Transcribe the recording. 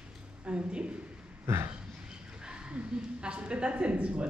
Avem timp? Aștept atenți, văd.